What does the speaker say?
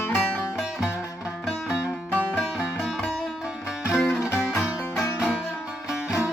(no speech)